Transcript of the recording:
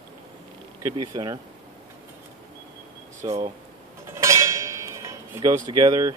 Could be thinner. So it goes together.